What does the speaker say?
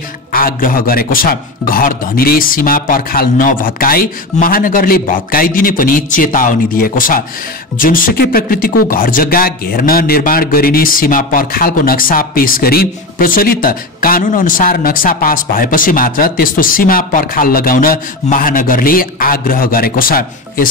आग्रह गरेको छ। घर धनीले सीमा पर्खाल नभत्काए महानगरले भत्काइदिने पनि चेतावनी दिएको छ। जुनसुकै प्रकृतिको घर जग्गा घेर्न निर्माण गरिने सीमा पर्खालको नक्सा पेश गरी प्रचलित कानून अनुसार नक्सा पास भएपछि मात्र त्यस्तो सीमा पर्खाल लगाउन महानगरले आग्रह गरेको छ।